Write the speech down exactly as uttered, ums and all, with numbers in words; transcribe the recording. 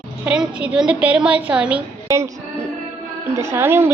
Friends, இது வந்து பெருமாள் சாமி. ஃப்ரெண்ட்ஸ், இந்த சாமி உங்களுக்கு.